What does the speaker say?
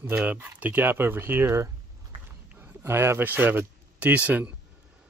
The gap over here, I actually have a decent